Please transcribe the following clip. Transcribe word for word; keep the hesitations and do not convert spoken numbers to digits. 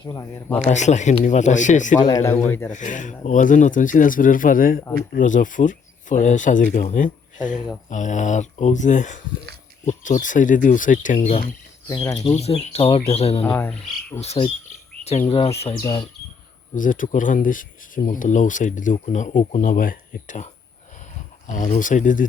বাতাস লাগেনি, বাতাস ও যে নতুন সিরাজপুরের পরে রজবপুর, পরে সাজিরগাঁও। হ্যাঁ, আর ও যে উত্তর সাইডে দিয়ে ও সাইড টেংরা, ও যে টাওয়ার দেখায় না, ও সাইড টেংরা সাইড, আর ও যে টুকরখান্দি শিমলতলা ও সাইডে দিয়ে ওকুনা ও কোনা বাই একটা, আর ও সাইডে দিয়ে।